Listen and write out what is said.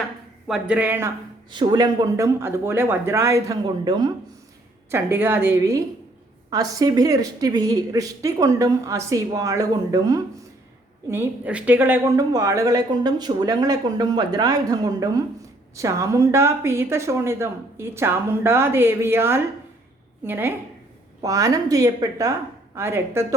വജ്രേണ ശൂലം കൊണ്ടും അതുപോലെ വജ്രായുധം കൊണ്ടും ചണ്ഡികാദേവി അസിഭിഋഷ്ടിഭി ഋഷ്ടി കൊണ്ടും അസി വാളുകൊണ്ടും, ഇനി ഋഷ്ടികളെ കൊണ്ടും വാളുകളെ കൊണ്ടും ശൂലങ്ങളെ കൊണ്ടും വജ്രായുധം കൊണ്ടും ചാമുണ്ടാ പീതശോണിതം ഈ ചാമുണ്ടാദേവിയാൽ ഇങ്ങനെ പാനം ചെയ്യപ്പെട്ട ആ രക്തത്തോട്.